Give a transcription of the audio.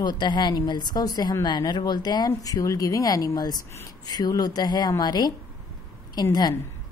होता है एनिमल्स का, उसे हम मैन्योर बोलते हैं। And fuel giving animals, fuel होता है हमारे ईंधन।